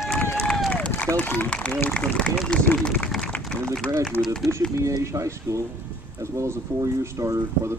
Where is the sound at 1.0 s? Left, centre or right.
Left.